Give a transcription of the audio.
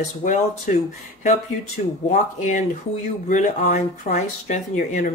As well to help you to walk in who you really are in Christ, strengthen your inner